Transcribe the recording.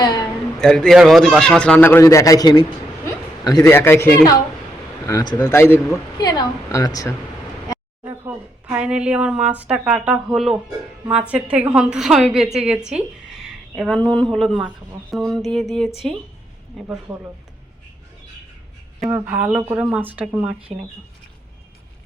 এবার বাবা তুই পাঁচশো মাছ রান্না করে যদি একাই খেয়ে নি, আমি যদি একাই খেয়ে নি। আচ্ছা, তাহলে তাই দেখবো। খেয়ে নাও। আচ্ছা। দেখো ফাইনালি আমার মাছটা কাটা হলো। মাছের থেকে অন্তত আমি বেঁচে গেছি। এবার নুন হলুদ মাখাবো। নুন দিয়ে দিয়েছি, এবার হলুদ। এবার ভালো করে মাছটাকে মাখিয়ে নেব।